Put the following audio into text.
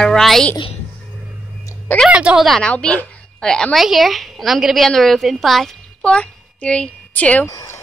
All right. You're going to have to hold on. Okay, I'm right here, and I'm going to be on the roof in 5, 4, 3, 2.